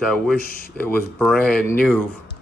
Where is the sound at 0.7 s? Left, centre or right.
Centre.